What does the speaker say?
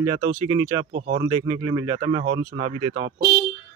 जाता है। उसी के नीचे आपको हॉर्न देखने के लिए मिल जाता है। मैं हॉर्न सुना भी देता हूँ आपको।